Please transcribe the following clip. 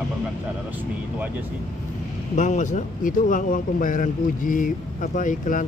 Laporkan secara resmi itu aja sih. Bang, maksudnya itu uang-uang pembayaran Puji apa iklan.